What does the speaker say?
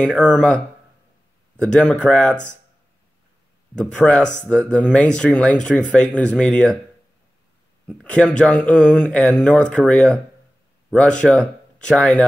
Irma, the Democrats, the press, the mainstream, lamestream fake news media, Kim Jong-un and North Korea, Russia, China.